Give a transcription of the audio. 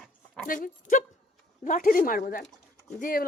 দেখবি, চুপ, লাঠি দিয়ে মারবো দেখ যে।